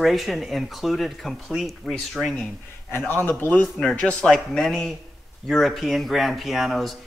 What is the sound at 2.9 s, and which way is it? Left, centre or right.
A man's voice, left.